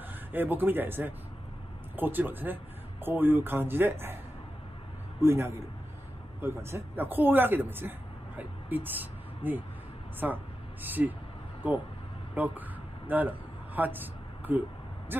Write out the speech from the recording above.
僕みたいにですね、こっちのですね、こういう感じで上に上げる。こういう感じですね。だからこういうわけでもいいですね。はい。1、2、3、4、5、6、7、8、9、10。